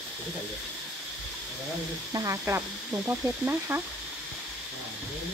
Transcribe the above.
นะคะกลับหลวงพ่อเพชรนะคะ